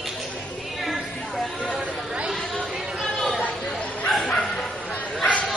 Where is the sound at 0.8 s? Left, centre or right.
Centre.